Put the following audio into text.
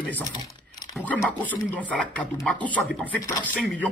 Mes enfants. Pour que Makosso nous donne ça la cadeau, Makosso a dépensé 35 millions.